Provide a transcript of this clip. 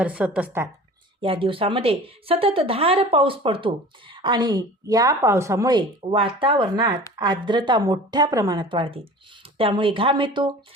बरसत असतात. या दिवसामध्ये सततधार पाऊस पडतो आणि या पावसामुळे वातावरणात आर्द्रता मोठ्या प्रमाणात वाढते. त्यामुळे घाम येतो.